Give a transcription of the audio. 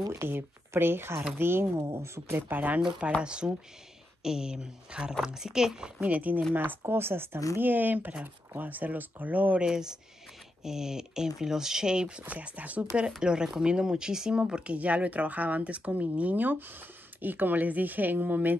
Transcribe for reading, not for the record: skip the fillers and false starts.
Pre-jardín o su preparando para su jardín. Así que, mire, tiene más cosas también para hacer los colores, en fin, los shapes. O sea, está súper, lo recomiendo muchísimo porque ya lo he trabajado antes con mi niño y como les dije en un momento.